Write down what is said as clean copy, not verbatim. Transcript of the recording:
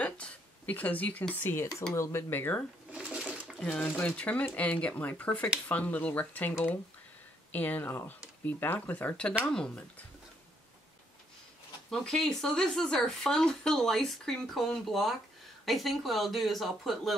It because you can see it's a little bit bigger. And I'm going to trim it and get my perfect fun little rectangle, and I'll be back with our ta-da moment. Okay, so this is our fun little ice cream cone block. I think what I'll do is I'll put